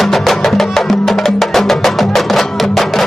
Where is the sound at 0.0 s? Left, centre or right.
Centre.